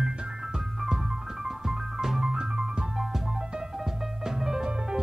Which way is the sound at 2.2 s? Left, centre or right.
Right.